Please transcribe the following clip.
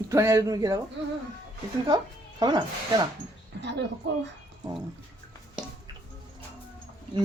একটুখানি আছে, তুমি খেয়ে দেখো। একটু খাও, খাবে না কেন? ও।